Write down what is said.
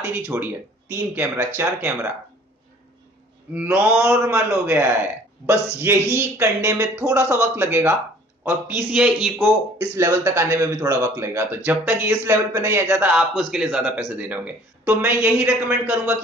ही नहीं छोड़ी है। 3 camera 4 camera normal हो गया है। बस यही करने में थोड़ा सा वक्त लगेगा और PCIe को इस लेवल तक आने में भी थोड़ा वक्त लगेगा। तो जब तक ये इस लेवल पे नहीं आ जाता आपको इसके लिए ज्यादा पैसे देने होंगे। तो मैं यही रेकमेंड करूंगा।